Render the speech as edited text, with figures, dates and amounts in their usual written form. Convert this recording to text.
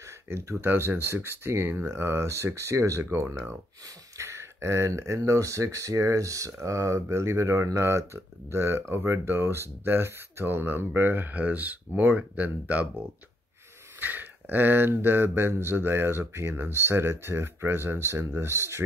In 2016, 6 years ago now. And in those 6 years, believe it or not, the overdose death toll number has more than doubled. And the benzodiazepine and sedative presence in the street.